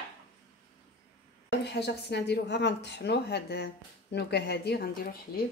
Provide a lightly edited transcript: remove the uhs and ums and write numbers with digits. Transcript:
أول حاجة خصنا نديروها غنطحنوا هاد ال nougat هادي، غنديروا الحليب.